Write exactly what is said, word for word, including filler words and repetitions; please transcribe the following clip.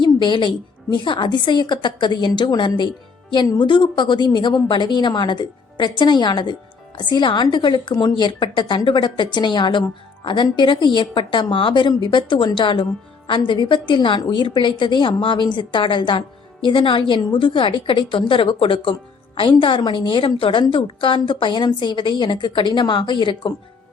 வேலை மிக அதிசயக்கத்தக்கது என்று உணர்ந்தேன். என் முதுகு பகுதி மிகவும் பலவீனமானது, பிரச்சனையானது. சில ஆண்டுகளுக்கு முன் ஏற்பட்ட தண்டுவட பிரச்சனையாலும் அதன் பிறகு ஏற்பட்ட மாபெரும் விபத்து ஒன்றாலும், அந்த விபத்தில் நான் உயிர் பிழைத்ததே அம்மாவின் சித்தாடல்தான். இதனால் என் முதுகு அடிக்கடி தொந்தரவு கொடுக்கும். ஐந்தாறு மணி நேரம் தொடர்ந்து உட்கார்ந்து பயணம் செய்வதே எனக்கு கடினமாக இருக்கும்.